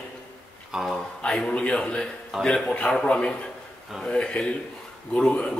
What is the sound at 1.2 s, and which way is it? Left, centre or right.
A man's voice, left.